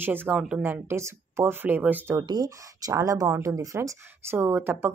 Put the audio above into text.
ఉంటుందంటే super flavours తోటి చాలా బాగుంటుంది ఫ్రెండ్స్. సో తప్పకుండా.